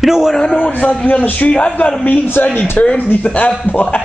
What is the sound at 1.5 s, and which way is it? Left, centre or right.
A man's voice, left.